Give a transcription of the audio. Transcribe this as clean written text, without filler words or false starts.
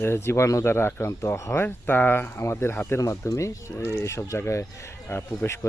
জীবাণু দ্বারা আক্রান্ত হয়, তা আমাদের হাতের মাধ্যমে এসব জায়গায় প্রবেশ করে।